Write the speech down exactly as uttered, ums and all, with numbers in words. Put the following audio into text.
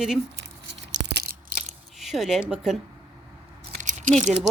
Şöyle bakın. Nedir bu?